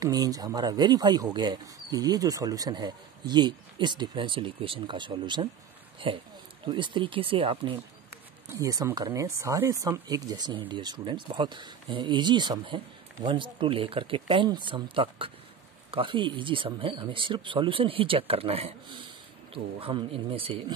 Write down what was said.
Means हमारा verify हो गया है कि ये जो सॉल्यूशन है ये इस डिफरेंशियल इक्वेशन का सॉल्यूशन है। तो इस तरीके से आपने ये सम करने हैं। सारे सम एक जैसे हैं डियर स्टूडेंट्स, बहुत इजी सम है, 1 टू लेकर के 10 सम तक काफ़ी इजी सम है, हमें सिर्फ सॉल्यूशन ही चेक करना है। तो हम इनमें से